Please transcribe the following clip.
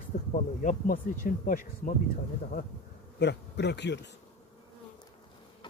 Fıstık balığı yapması için baş kısma bir tane daha bırakıyoruz.